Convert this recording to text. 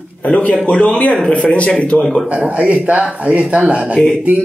La logia Colombia en referencia a Cristóbal Colón. Ahí están las distintas.